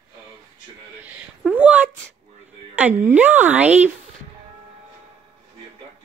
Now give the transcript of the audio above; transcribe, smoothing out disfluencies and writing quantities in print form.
What? A knife?